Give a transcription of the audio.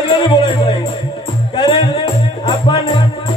सगळ्यांनी बोलायचं आहे, कारण आपण.